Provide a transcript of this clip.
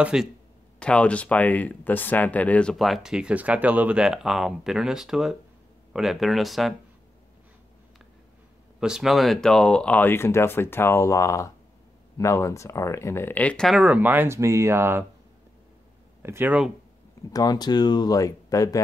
Definitely tell just by the scent that it is a black tea, because it's got that little bit of that bitterness to it, or that bitterness scent. But smelling it though, you can definitely tell melons are in it. It kind of reminds me, if you ever gone to like Bed